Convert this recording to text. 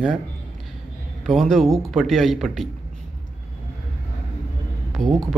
இப்போ வந்து ஊக்குப்பட்டி ஐப்பட்டி. இப்போ ஊக்கு.